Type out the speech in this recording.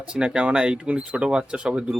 না, কেননা এইটুকুনি ছোট বাচ্চা সবে।